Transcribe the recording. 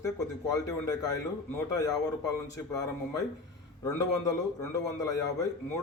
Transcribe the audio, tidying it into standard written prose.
కొద్ది క్వాలిటీ ఉండే కాయలు 150 రూపాయల నుంచి ప్రారంభమై 200, 250, 3.